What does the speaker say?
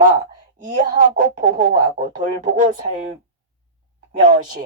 이해하고 보호하고 돌보고 살며시.